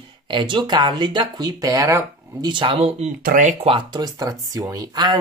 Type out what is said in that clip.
giocarli da qui per, diciamo, un 3-4 estrazioni.